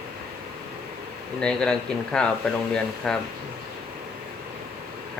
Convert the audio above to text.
พี่ไหนกำลังกินข้าวไปโรงเรียนครับ